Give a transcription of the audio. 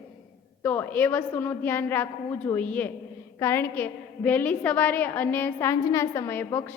તો એ વસ્તુનું ધ્યાન રાખવું જોઈએ, કારણ કે વહેલી સવારે અને સાંજના સમયે પક્ષી.